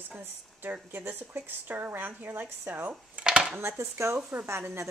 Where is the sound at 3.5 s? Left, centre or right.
Right.